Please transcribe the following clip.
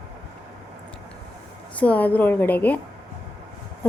So ಅದರೊಳಗಡೆಗೆ.